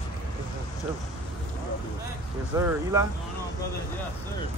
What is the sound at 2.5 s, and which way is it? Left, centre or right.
Speech, centre.